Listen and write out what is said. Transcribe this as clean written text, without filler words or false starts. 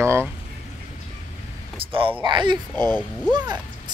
Y'all. It's the life or what?